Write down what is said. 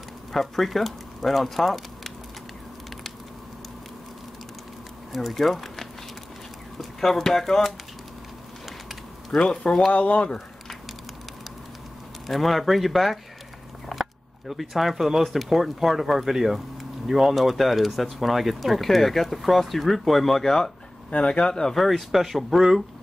Paprika right on top. There we go. Put the cover back on. Grill it for a while longer. And when I bring you back, it'll be time for the most important part of our video. And you all know what that is. That's when I get to drink a beer. Okay, I got the Frosty Root Boy mug out, and I got a very special brew.